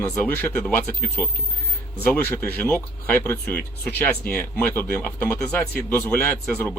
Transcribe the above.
Залишити 20%. Залишити жінок, хай працюють. Сучасні методи автоматизації дозволяють це зробити.